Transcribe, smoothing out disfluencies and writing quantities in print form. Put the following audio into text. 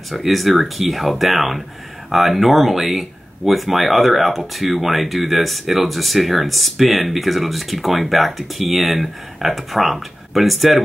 So is there a key held down? Normally, with my other Apple II, when I do this, it'll just sit here and spin because it'll just keep going back to key in at the prompt. But instead,